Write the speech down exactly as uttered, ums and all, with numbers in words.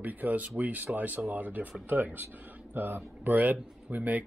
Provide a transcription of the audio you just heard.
Because we slice a lot of different things. Uh, bread, we make.